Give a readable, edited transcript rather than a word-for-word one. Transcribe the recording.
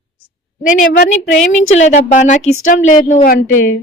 నేను ఎవరిని ప్రేమించలేదబ్బా, నాకు ఇష్టం లేదు నువ్వు అంటే.